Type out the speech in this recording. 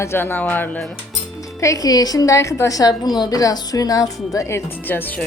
Canavarları. Peki şimdi arkadaşlar bunu biraz suyun altında eriteceğiz şöyle.